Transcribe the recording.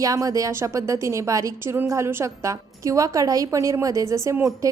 यामध्ये अशा पद्धतीने बारीक चिरून घालू शकता किंवा कढाई पनीरमध्ये जसे मोठे.